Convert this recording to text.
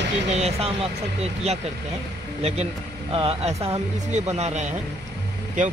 चीज़ नहीं, ऐसा हम अक्सर किया करते हैं, लेकिन ऐसा हम इसलिए बना रहे हैं क्यों।